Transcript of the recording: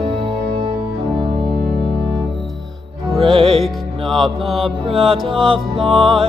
Break now the bread of life.